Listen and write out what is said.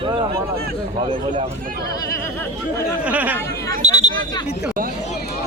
হবে বলে এখন।